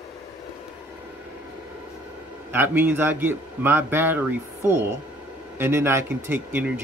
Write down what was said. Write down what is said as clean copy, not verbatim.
That means I get my battery full, and then I can take energy.